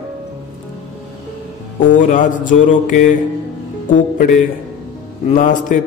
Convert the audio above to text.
और आज जोरों के कूक पड़े। नाचते।